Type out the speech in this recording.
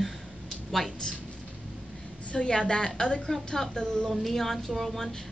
White. So yeah, that other crop top, the little neon floral one,